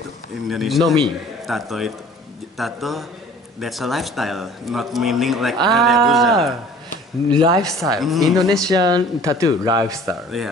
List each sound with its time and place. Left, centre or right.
0.5 s speech: centre
7.2 s speech: centre
7.7 s speech: centre
8.6 s speech: centre
10.0 s speech: centre